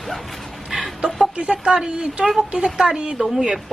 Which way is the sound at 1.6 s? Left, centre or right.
Right.